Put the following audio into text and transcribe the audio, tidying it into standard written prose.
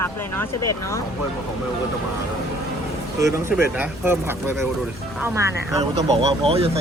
รับเลยเนาะเชเบตเนาะ ของเพิ่มของเมลก็จะมาแล้วคือน้องเชเบตนะ เพิ่มผักเลยเมลดูดิ เอามาเนี่ย เมลต้องบอกว่าเพราะจะใส่